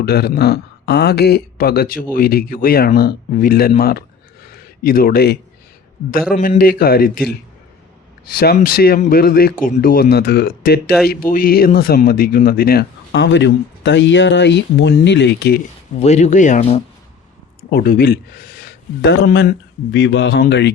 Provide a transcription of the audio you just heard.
തുടർന്ന് ആകെ പകച്ചുപോയിരിക്കുകയാണ് വില്ലന്മാർ. ഇതോടെ ധർമ്മന്റെ കാര്യത്തിൽ സംശയം വെറുതെ കൊണ്ടുവന്നത് തെറ്റായിപ്പോയി എന്ന് സമ്മതിക്കുന്നതിന് അവരും തയ്യാറായി മുന്നിലേക്ക് വരികയാണ്. ഒടുവിൽ ധർമ്മൻ വിവാഹം കഴിക്കും.